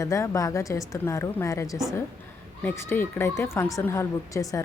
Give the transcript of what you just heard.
కదా, బాగా చేస్తున్నారు మ్యారేజెస్. నెక్స్ట్ ఇక్కడైతే function hall book చేశారు.